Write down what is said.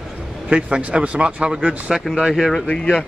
Keith, thanks ever so much. Have a good second day here at the